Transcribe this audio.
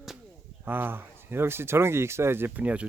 아, 역시 저런 게 있어야지 분위기가.